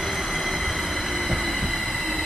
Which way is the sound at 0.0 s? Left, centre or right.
Centre.